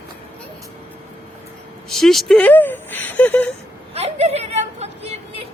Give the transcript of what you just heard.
Şişti. Anne, her an patlayabilir.